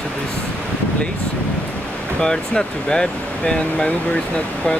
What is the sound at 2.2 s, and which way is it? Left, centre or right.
Speech, centre.